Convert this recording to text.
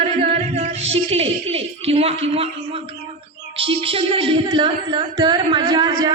शिकले किंवा शिक्षण जर घेतलं तर माझ्या ज्या.